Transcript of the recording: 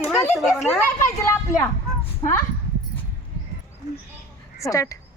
गल्लीत दिसली नाही पाहिजे आपल्या. हा. स्टार्ट.